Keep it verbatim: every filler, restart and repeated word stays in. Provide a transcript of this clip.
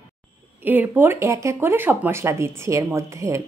এরপর এক এক করে সব মশলা দিচ্ছি এর মধ্যে।